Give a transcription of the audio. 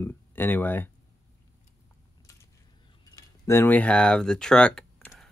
Anyway. Then we have the truck.